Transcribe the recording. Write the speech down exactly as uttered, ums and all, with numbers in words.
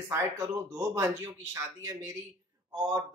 Decide करूं, दो भांजियों की शादी है मेरी और।